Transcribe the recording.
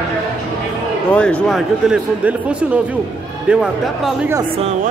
Olha, João, aqui o telefone dele funcionou, viu? Deu até pra ligação, olha.